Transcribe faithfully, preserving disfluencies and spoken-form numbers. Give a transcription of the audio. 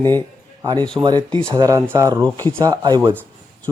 आणि सुमारे तीस हजारांचा रोखीचा ऐवज.